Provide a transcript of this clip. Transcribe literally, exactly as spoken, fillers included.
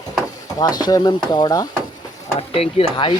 পাঁচশো এমএম চওড়া, আর ট্যাঙ্কির হাইট।